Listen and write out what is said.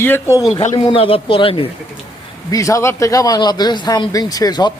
বিয়ে কবুল, খালি মুনাজাত পড়ায়নি। 20,000 টাকা বাংলাদেশে সামথিং শেষ।